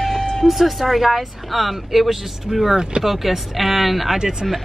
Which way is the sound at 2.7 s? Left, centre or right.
Right.